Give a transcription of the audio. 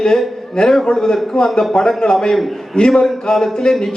நினைவு கொள்வதற்கும் அந்த படங்கள் அமையும். இனிவரும் காலத்திலே.